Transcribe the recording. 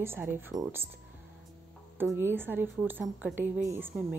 सारे फ्रूट्स। तो ये सारे फ्रूट्स हम कटे हुए इसमें।